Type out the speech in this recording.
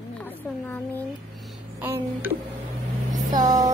Aso namin. And so,